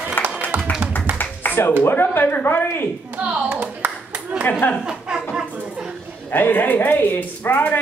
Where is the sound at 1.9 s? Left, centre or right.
Left.